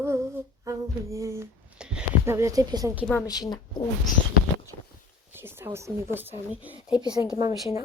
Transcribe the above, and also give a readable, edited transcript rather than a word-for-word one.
Dobra, tej piosenki mamy się nauczyć. Co się stało z tymi włosami? Tej piosenki mamy się nauczyć.